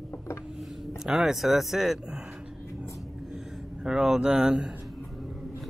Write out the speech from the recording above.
Alright, so that's it. They're all done.